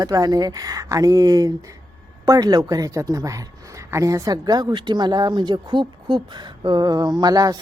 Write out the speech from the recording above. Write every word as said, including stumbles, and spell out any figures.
महत्त्वाने आणि पड लवकर ह्याच्यातनं बाहेर. आणि ह्या सगळ्या गोष्टी मला म्हणजे खूप खूप मला.